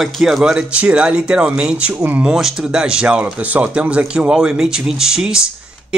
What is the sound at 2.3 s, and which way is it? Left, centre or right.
Speech, centre.